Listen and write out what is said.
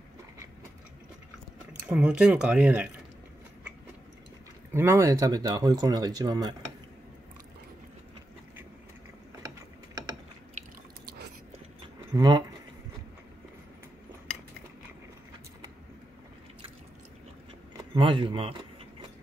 これ無添加ありえない。今まで食べたホイコーローの中で一番うまい。うまっ。マジうまい。